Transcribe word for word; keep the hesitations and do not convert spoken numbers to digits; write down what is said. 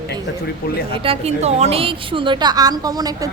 একটা চুড়ি পরলে হাত এটা কিন্তু অনেক সুন্দর, এটা আনকমন একটা।